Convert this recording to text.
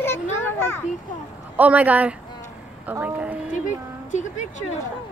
Oh my god. Oh my god. Take a picture.